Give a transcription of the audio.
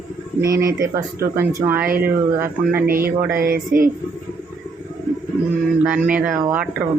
నేనైతే ఫస్ట్ కొంచెం ఆయిల్ కాకుండా నెయ్యి కూడా వేసి దాని మీద వాటర్.